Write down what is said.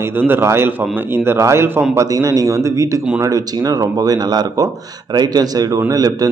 இது வந்து Royal form. இந்த ராயல் ஃபார்ம் பார்த்தீங்கன்னா நீங்கள் வந்து வீட்டுக்கு முன்னாடி வச்சிங்கன்னா ரொம்பவே நல்லாயிருக்கும். Right hand side ஒன்று, லெஃப்ட் ஹேண்ட்.